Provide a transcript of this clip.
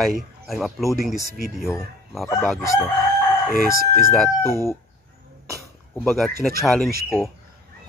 I'm uploading this video, mga kabagis, no, is that to, kumbaga, china-challenge ko.